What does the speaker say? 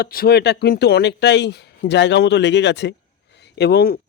এটা কিন্তু অনেকটাই জায়গা মতো লেগে গেছে এবং।